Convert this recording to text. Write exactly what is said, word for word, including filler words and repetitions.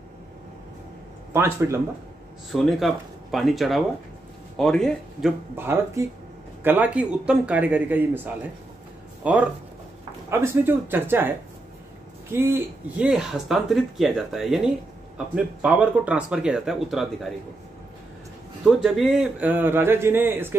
पांच फीट लंबा, सोने का पानी चढ़ा हुआ, और ये जो भारत की कला की उत्तम कारीगरी का ये मिसाल है। और अब इसमें जो चर्चा है कि ये हस्तांतरित किया जाता है, यानी अपने पावर को ट्रांसफर किया जाता है उत्तराधिकारी को। तो जब ये राजा जी ने इसके